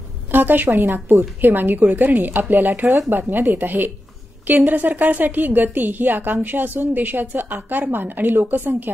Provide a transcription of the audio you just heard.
आकाशवाणी नागपूर, हेमांगी कुलकर्णी आपल्याला ठळक बातम्या देत आहे. केंद्र सरकारसाठी गती ही आकांक्षा असून देशाचं आकारमान आणि लोकसंख्या.